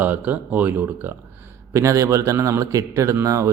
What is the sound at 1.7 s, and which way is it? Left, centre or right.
A man's voice, right.